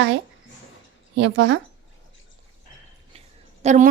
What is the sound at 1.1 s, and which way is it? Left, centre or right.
Speech, right.